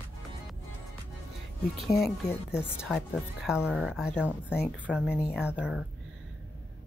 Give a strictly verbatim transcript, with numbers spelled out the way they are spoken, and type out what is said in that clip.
You can't get this type of color, I don't think, from any other.